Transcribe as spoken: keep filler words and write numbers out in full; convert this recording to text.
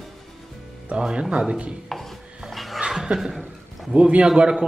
Tá arranhando nada aqui. Vou vir agora com